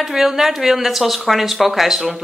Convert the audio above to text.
Not real, not real. Net zoals ze gewoon in het spookhuis rondlopen.